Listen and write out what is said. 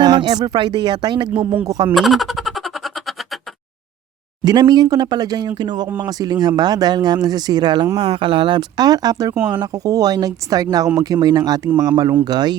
Namang every Friday yata ay nagmumunggo kami. Dinamihan ko na pala dyan yung kinuha kong mga siling haba dahil nga nasisira lang, mga kalalabs. At after ko nga nakukuha ay nag-start na ako maghimay ng ating mga malunggay.